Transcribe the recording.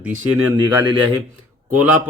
दिशेने निघालेली आहे. कोल्हापूर.